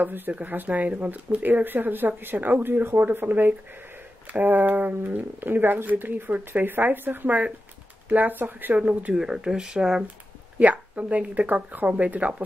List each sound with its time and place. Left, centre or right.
0.0 s speech: right
9.1 s speech: centre
10.6 s speech: right